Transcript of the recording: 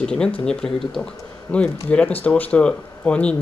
Элементы не проведут ток. Ну и вероятность того, что они